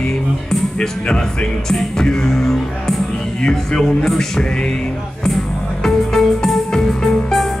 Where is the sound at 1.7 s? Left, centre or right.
Centre.